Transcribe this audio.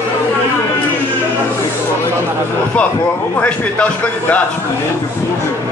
Por favor, vamos respeitar os candidatos.